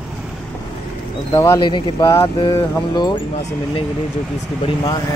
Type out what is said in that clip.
और दवा लेने के बाद हम लोग बड़ी माँ से मिलने के लिए, जो कि इसकी बड़ी माँ है।